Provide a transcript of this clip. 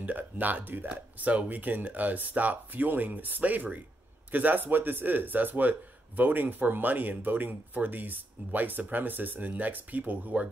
not do that. So we can stop fueling slavery, because that's what this is. That's what voting for money and voting for these white supremacists and the next people who are